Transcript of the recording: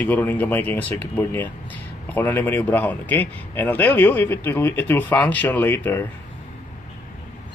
Siguro ning gamay kay nga circuit board niya. Ako na ni maniubrahon, okay? And I'll tell you if it will function later.